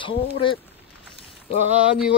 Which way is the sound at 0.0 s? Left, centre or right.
Centre.